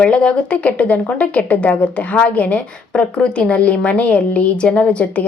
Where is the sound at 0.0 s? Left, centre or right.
Centre.